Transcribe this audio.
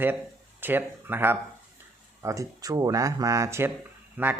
เช็ดนะครับ เอาทิชชู่นะมาเช็ดหน้า